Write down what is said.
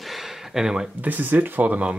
Anyway, this is it for the moment.